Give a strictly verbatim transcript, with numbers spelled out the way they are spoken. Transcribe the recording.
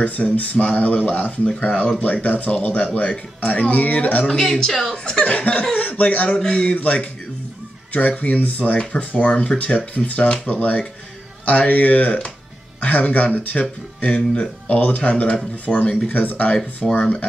Person smile or laugh in the crowd, like that's all that like I need. I don't I'm getting need chills. Like I don't need like drag queens like perform for tips and stuff, but like I uh, haven't gotten a tip in all the time that I've been performing because I perform.